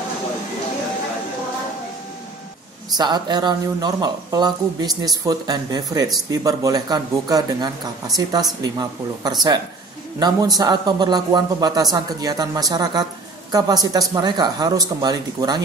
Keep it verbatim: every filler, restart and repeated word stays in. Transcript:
Saat era new normal, pelaku bisnis food and beverage diperbolehkan buka dengan kapasitas lima puluh persen. Namun saat pemberlakuan pembatasan kegiatan masyarakat, kapasitas mereka harus kembali dikurangi.